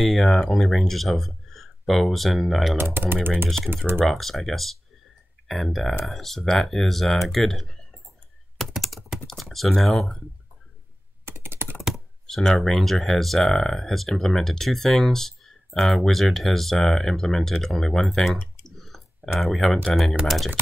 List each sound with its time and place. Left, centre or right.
0.0 s speech: centre
2.8 s speech: right
3.4 s speech: centre
3.7 s speech: right
4.0 s speech: centre
8.5 s computer keyboard: centre
9.3 s typing: centre
9.7 s speech: centre
11.2 s computer keyboard: right
12.3 s speech: centre
18.8 s clicking: centre
19.4 s speech: centre